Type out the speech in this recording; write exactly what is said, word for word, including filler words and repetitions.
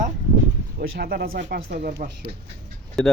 ওই সাদাটা চাই পাঁচ হাজার পাঁচশো। এটা।